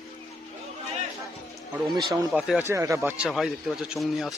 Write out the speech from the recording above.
আর Amit sound পাশে আছে, একটা বাচ্চা ভাই দেখতে পাচ্ছ চোং নিয়ে আসছে।